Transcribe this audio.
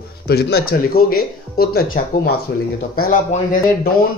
तो जितना अच्छा लिखोगे उतना अच्छा आपको मार्क्स मिलेंगे। तो पहला पॉइंट है, डोंट